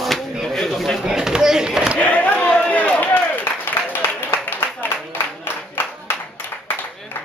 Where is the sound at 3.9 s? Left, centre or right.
Left.